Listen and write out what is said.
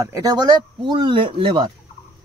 এটা বলে পুল লেবার।